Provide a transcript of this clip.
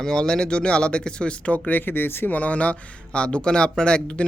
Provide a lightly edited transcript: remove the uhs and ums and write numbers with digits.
আমি অনলাইনের জন্য আলাদা কিছু স্টক রেখে দিয়েছি, মনে হয় না দোকানে আপনারা এক দুদিন।